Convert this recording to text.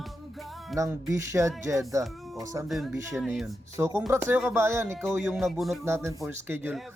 ng Bisha Jeddah. O, saan ba yung Bisha na yun? So, congrats sa'yo, kabayan. Ikaw yung nabunot natin for schedule.